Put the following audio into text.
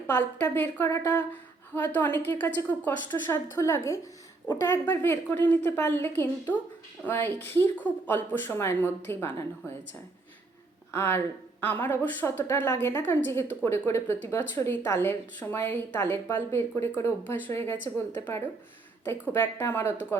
পাল্পটা বের করাটা হয়তো অনেকের কাছে খুব কষ্টসাধ্য লাগে, ওটা একবার বের করে নিতে পারলে কিন্তু ক্ষীর খুব অল্প সময়ের মধ্যেই বানানো হয়ে যায়। আর আমার অবশ্য অতটা লাগে না, কারণ যেহেতু করে করে প্রতি বছরই তালের সময় এই তালের পাল্প বের করে করে অভ্যাস হয়ে গেছে বলতে পারো, তাই খুব একটা আমার অত।